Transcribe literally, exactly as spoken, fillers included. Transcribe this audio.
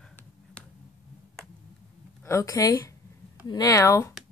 Okay, now.